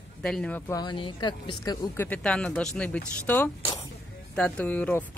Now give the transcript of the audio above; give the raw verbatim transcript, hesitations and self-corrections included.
Дальнего плавания. Как без у капитана должны быть что? Татуировки.